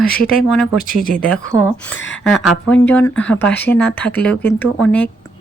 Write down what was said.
সেটাই মনে করছি যে দেখো, আপনজন পাশে না থাকলেও কিন্তু অনেক।